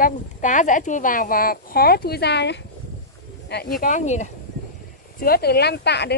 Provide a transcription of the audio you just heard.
Cá dễ chui vào và khó chui ra nhé. Đấy, như các bác nhìn này, chứa từ 5 tạ đến.